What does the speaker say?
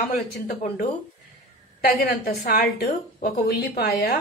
గ్రాముల చింతపండు, తగినంత సాల్ట్, ఒక ఉల్లిపాయ,